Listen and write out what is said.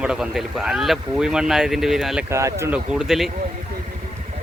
നമ്മുടെ പന്തലിപ്പ് നല്ല പൂയി മണ്ണായതിന്റെ പേര് നല്ല കാറ്റുണ്ടോ കൂടുതൽ.